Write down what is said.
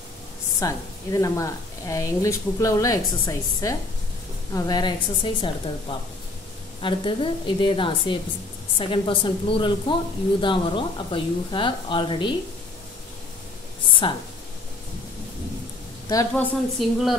Sung. இது நம்ம English புக்கில் உள்ள எக்ஸசைஸு. வேறு எக்ஸசைஸ் அடுத்தது பார்ப்போம். அடுத்தது இதே தான், செகண்ட் பர்சன் ப்ளூரலுக்கும் யூ தான் வரும். அப்போ you have already sung. Third person singular.